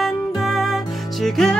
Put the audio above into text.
돼. 지금.